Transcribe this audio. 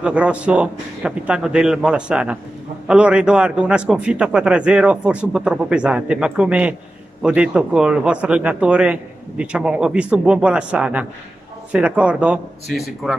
Grosso, capitano del Molassana. Allora Edoardo, una sconfitta 4-0 forse un po' troppo pesante, ma come ho detto col vostro allenatore, diciamo, ho visto un buon Molassana. Sei d'accordo? Sì, sicuramente.